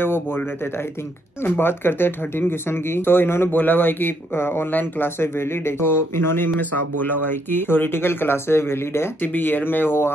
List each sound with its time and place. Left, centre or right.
1.4 s speech: left
9.2 s speech: left